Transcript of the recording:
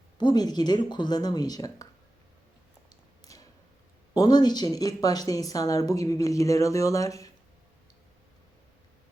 Bu bilgileri kullanamayacak. Onun için ilk başta insanlar bu gibi bilgiler alıyorlar.